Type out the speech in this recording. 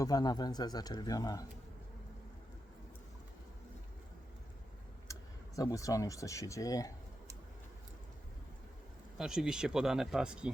Węza zaczerwiona. Z obu stron już coś się dzieje. Oczywiście podane paski.